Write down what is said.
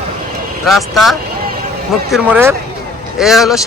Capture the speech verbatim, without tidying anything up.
রাস্তা মুক্তির মোড়ের। এ হলো।